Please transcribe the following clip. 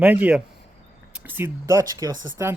Медіа, всі датчики, асистенти.